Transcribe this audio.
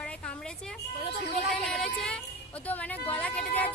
কামড়েছে, ছুরিতে মেরেছে, ও তো মানে গলা কেটে দেওয়ার।